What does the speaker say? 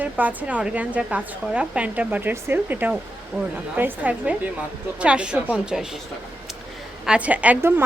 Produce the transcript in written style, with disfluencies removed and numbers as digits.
পাচ্ছেন অর্গানজা কাজ করা, প্যান্টটা বাটার সিল্ক, এটা ওড়না। প্রাইস থাকবে মাত্র 450। টাকা। আচ্ছা, একদম।